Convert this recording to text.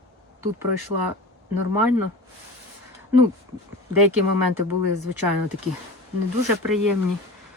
Тут пройшла нормально. Ну, деякі моменти були, звичайно, такі не дуже приємні.